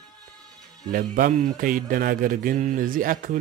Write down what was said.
ለባም ከይደናገር ግን እዚኣ ክብል።